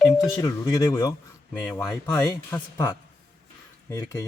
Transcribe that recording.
M2C를 누르게 되고요. 네, 와이파이 핫스팟, 네, 이렇게.